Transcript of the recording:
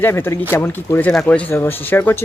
যায় ভেতরে গিয়ে কেমন কি করেছে না করেছে সেটা শেয়ার করছি।